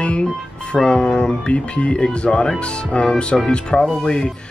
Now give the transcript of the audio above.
From BP Exotics. So he's probably